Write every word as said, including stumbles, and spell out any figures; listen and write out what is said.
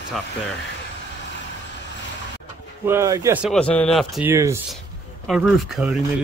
Top there. Well, I guess it wasn't enough to use a roof coating. They